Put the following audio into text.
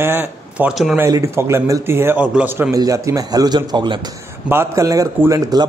Fortuner में LED fog lamp मिलती है और ग्लोस्टर मिल जाती है halogen fog lamp. बात कर लें अगर cool and glove.